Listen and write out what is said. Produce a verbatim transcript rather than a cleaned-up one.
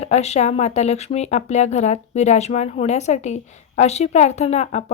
अशा माता लक्ष्मी आपल्या घरात विराजमान होण्यासाठी अशी प्रार्थना आपण.